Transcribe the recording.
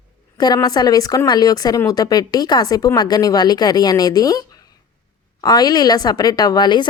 గరం మసాలా వేసుకొని మళ్ళీ ఒకసారి మూత పెట్టి కాసేపు మగ్గనివ్వాలి కర్రీ అనేది. ఆయిల్ ఇలా సపరేట్ అవ్వాలి.